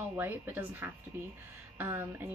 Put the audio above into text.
All white, but doesn't have to be. And